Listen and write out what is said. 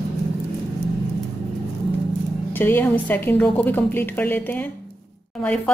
चलिए हम इस सेकंड रो को भी कंप्लीट कर लेते हैं। हमारी।